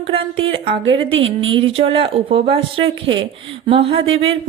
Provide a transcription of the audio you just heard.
সংক্রান্তির আগের দিন নির্জলা উপবাস রেখে মহাদেবের।